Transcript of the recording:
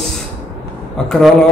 11ला.